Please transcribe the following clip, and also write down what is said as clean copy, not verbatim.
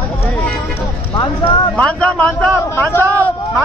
मान साहब, मान साहब, मान साहब, मान साहब।